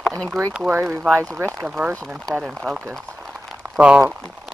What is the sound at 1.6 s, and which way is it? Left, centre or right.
Speech, centre.